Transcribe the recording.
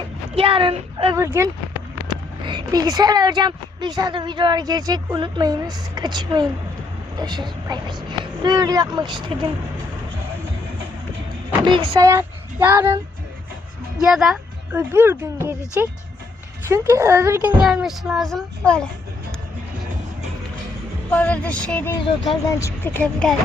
Yarın öbür gün bilgisayar alacağım. Bilgisayarda videolar gelecek. Unutmayınız. Kaçırmayın. Görüşürüz. Bay bay. Duyuru yapmak istedim. Bilgisayar yarın ya da öbür gün gelecek. Çünkü öbür gün gelmesi lazım. Öyle. Bu arada şeydeyiz, otelden çıktık, eve geldik.